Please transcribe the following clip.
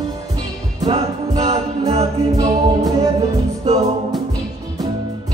Knock, knock, knocking on heaven's door.